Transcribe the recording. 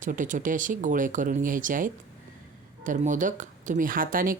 छोटे छोटे असे गोळे करून घ्यायचे आहेत. तर मोदक तुम्ही हाताने.